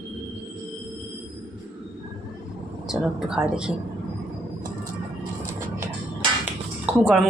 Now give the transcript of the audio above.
চলো একটু খাই দেখি। খুব গরম।